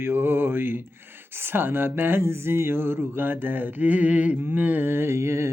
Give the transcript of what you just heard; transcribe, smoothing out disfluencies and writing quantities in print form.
Oy. Sana benziyor kaderim.